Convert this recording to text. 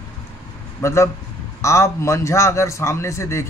मतलब आप मंझा अगर सामने से देखें।